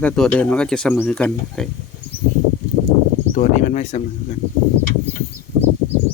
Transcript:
ถ้าตัวเดินมันก็จะเสมอกันแต่ ตัวนี้มันไม่เสมอกัน